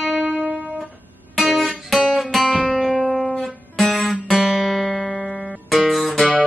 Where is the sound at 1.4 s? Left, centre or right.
Centre.